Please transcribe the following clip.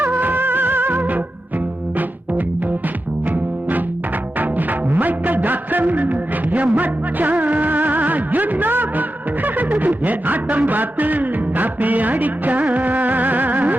Michael Jackson என் மச்சான், you know. என் ஆட்டம் பார்த்து copy அடிச்சான்.